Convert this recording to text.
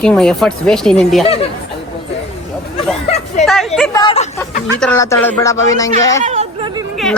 My efforts waste in India. ಈ ಥರ ಎಲ್ಲ ತಳ್ಳೋದು ಬೇಡ ಭವಿ ನಂಗೆ.